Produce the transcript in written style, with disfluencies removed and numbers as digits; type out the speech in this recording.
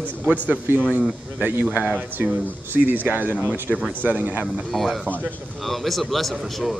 What's the feeling that you have to see these guys in a much different setting and having all that fun? It's a blessing for sure.